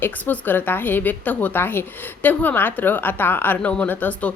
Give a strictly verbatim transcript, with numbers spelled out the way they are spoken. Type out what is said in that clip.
Expose करत आहे, व्यक्त होत आहे. तेव्हा मात्र आता अर्णव म्हणत असतो.